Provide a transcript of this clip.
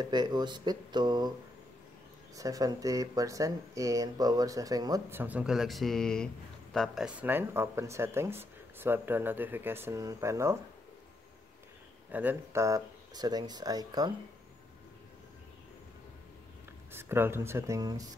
CPU speed to 70% in power saving mode. Samsung Galaxy Tab S9, open settings, swipe the notification panel, and then tap settings icon, scroll down settings.